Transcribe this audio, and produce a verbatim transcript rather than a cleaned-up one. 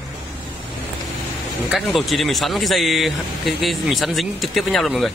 Mình cắt con cầu chì đi, mình xoắn cái dây cái, cái mình xoắn dính trực tiếp với nhau luôn mọi người.